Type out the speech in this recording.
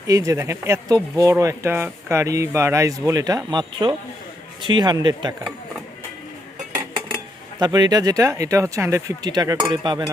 এই যে দেখেন এত বড় একটা কারি বা রাইস বোল, এটা মাত্র 300 টাকা। তারপর এটা যেটা, এটা হচ্ছে 150 টাকা করে পাবেন।